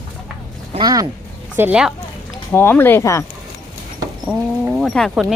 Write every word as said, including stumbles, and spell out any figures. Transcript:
น่าน เสร็จแล้ว หอมเลยค่ะ โอ้ ถ้าคนไม่